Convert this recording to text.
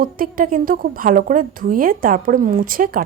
প্রত্যেকটা কিন্তু খুব ভালো করে ধুয়ে তারপরে মুছে।